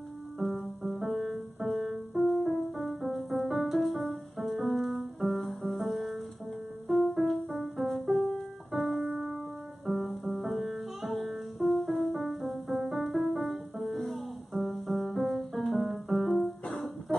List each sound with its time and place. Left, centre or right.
0.4 s music: centre
9.0 s music: centre
9.8 s music: centre
17.1 s music: left